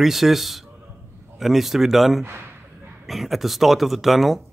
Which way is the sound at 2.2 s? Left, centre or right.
Right.